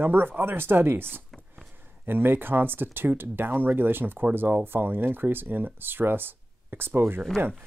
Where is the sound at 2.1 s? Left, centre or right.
Right.